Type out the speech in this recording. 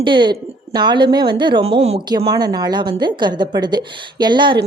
நாளுமே வந்து ரொம்பவும் முக்கியமான நாளாக வந்து கருதப்படுது. எல்லாருமே.